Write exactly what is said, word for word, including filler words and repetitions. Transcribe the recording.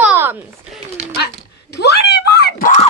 Bombs! I, twenty-four bombs!